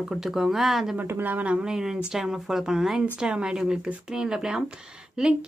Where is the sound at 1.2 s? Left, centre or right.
Right.